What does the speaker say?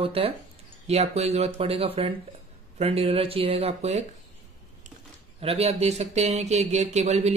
होता है, ये आपको एक ज़रूरत पड़ेगा। फ्रंट डिरेलर चाहिए रहेगा आपको एक। और अभी आप देख सकते हैं कि एक गियर केबल भी।